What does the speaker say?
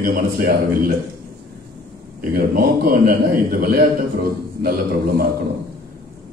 எங்க மனசுல யாரும் இல்லை. எங்க நோக்கம் என்னன்னா இந்த விளையாட்டை நல்ல பிரபலமாக்கணும்.